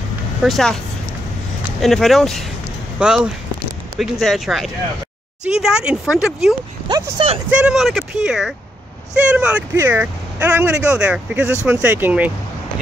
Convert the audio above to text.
For Seth. And if I don't, well, we can say I tried. Yeah. See that in front of you? That's a Santa Monica Pier. Santa Monica Pier. And I'm gonna go there because this one's taking me.